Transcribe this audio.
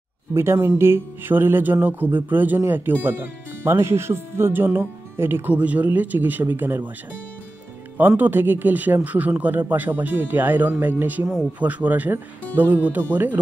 Vitamin D শরীরের জন্য খুবই প্রয়োজনীয় একটি উপাদান। মানসিক সুস্থতার জন্য এটি খুবই জরুরি চিকিৎসা বিজ্ঞানের ভাষায়। অন্ত থেকে ক্যালসিয়াম শোষণ করার পাশাপাশি এটি আয়রন, ম্যাগনেসিয়াম ও ফসফরাসের দ্রবীভূত করে।